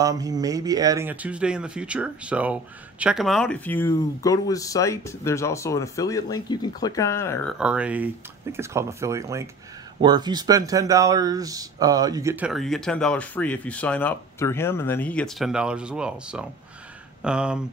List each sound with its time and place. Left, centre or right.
0.0 s speech: centre